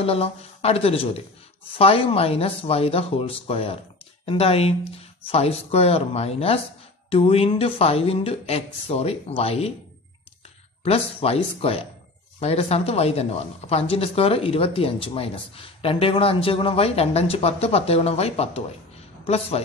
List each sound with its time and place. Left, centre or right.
0.0 s speech: left
10.8 s speech: left